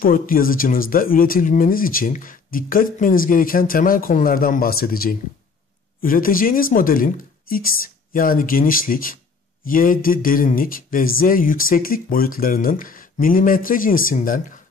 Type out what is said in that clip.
Boyutlu yazıcınızda üretebilmeniz için dikkat etmeniz gereken temel konulardan bahsedeceğim. Üreteceğiniz modelin X yani genişlik, Y derinlik ve Z yükseklik boyutlarının milimetre cinsinden.